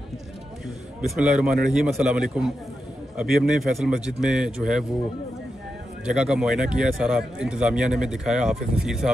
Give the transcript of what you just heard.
बिस्मिल्लाहिर्रहमानिर्रहीम, अस्सलाम वालेकुम। अभी हमने फैसल मस्जिद में जो है वो जगह का मुआयना किया है, सारा इंतज़ामिया ने हमें दिखाया, हाफिज़ नसीर साहब।